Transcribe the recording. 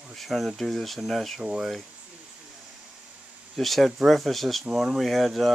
We're trying to do this a natural way. Just had breakfast this morning. We had